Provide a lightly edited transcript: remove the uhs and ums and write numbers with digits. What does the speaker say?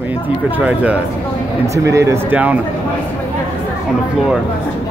Antifa tried to intimidate us down on the floor.